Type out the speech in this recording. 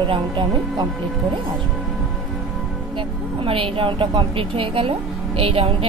রাউন্ডটা আমি কমপ্লিট করে আসবো। দেখো আমার এই রাউন্ডটা কমপ্লিট হয়ে গেল। এই রাউন্ডে।